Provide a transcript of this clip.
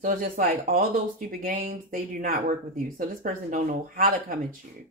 So it's just like all those stupid games, they do not work with you. So this person don't know how to come at you.